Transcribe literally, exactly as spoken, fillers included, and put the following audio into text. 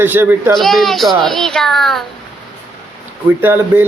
Vitthal Belkar. Shriram. Vitthal bell.